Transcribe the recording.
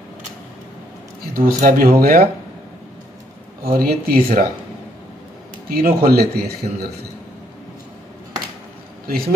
ये दूसरा भी हो गया और ये तीसरा, तीनों खोल लेते हैं इसके अंदर से। तो इसमें।